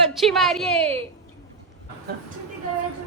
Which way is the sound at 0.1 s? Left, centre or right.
Centre.